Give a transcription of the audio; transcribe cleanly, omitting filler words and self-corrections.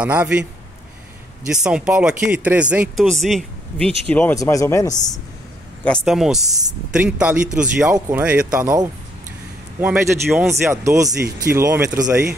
Nave de São Paulo aqui, 320 quilômetros mais ou menos. Gastamos 30 litros de álcool, né, etanol. Uma média de 11 a 12 quilômetros aí.